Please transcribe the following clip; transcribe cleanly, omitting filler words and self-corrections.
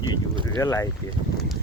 ગયું બધું વહેલા આવી.